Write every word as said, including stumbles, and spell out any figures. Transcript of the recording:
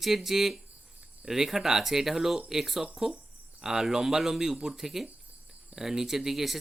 নিচের যে রেখাটা আছে এটা হলো এক্স অক্ষ, আর লম্বালম্বি উপর থেকে নিচের দিকে এসেছে।